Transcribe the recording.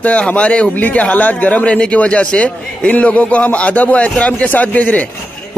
हमारे हुबली के हालात गर्म रहने की वजह से इन लोगों को हम अदब व एहतराम के साथ भेज रहे हैं।